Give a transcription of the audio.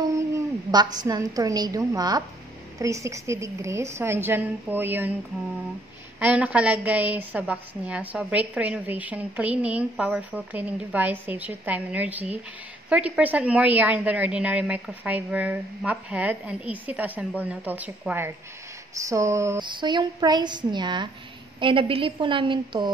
Box ng Tornado Mop, 360 degrees. So, andyan po yun kung ano nakalagay sa box niya. So, a breakthrough innovation in cleaning, powerful cleaning device, saves your time, energy, 30% more yarn than ordinary microfiber mop head, and easy to assemble, no tools required. So yung price niya, eh, nabili po namin to.